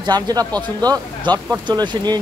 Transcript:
যার যেটা পছন্দ ঝটপট চলে এসে নিয়ে।